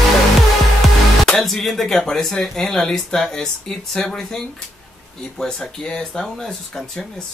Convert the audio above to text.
El siguiente que aparece en la lista es It's Everything. Y pues aquí está una de sus canciones.